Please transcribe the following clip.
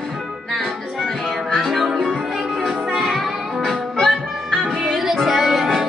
Nah, I'm just playing. I know you think you're fat, but I'm here to tell you.